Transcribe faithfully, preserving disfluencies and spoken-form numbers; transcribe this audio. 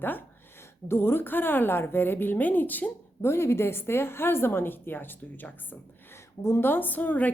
Doğru kararlar verebilmen için böyle bir desteğe her zaman ihtiyaç duyacaksın. Bundan sonra.